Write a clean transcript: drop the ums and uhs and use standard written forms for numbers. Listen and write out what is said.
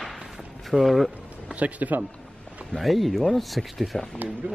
För 65. Nej, det var inte 65.